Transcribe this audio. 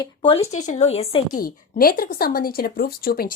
Police స్టేషన్లో ఎస్ఐకి నేత్రకు సంబంధించిన ప్రూఫ్స్ చూపించింది.